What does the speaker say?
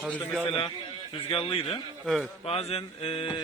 Ha, rüzgarlı. Mesela rüzgarlıydı. Evet. Bazen.